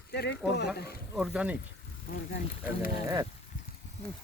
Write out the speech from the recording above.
Direkt doğadan. Organik. Organik. Evet.